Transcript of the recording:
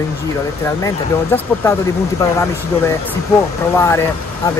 In giro letteralmente abbiamo già spottato dei punti panoramici dove si può provare a